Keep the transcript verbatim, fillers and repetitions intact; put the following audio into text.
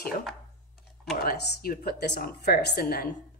To, more or less, you would put this on first and then.